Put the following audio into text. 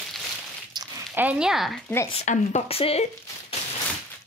And yeah, let's unbox it.